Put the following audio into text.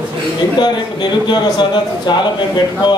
ఇంకా రేపు నిరుద్యోగ సదస్సు చాలా మేము పెట్టుకోవాలి.